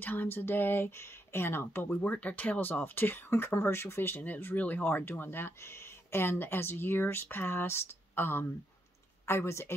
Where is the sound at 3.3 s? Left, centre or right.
Left.